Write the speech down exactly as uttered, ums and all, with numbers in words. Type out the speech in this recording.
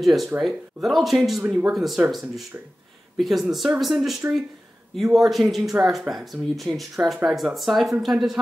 Gist, right? Well, that all changes when you work in the service industry. Because in the service industry, you are changing trash bags. And when you change trash bags outside from time to time,